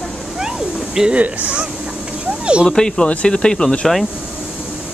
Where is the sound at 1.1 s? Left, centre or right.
Right.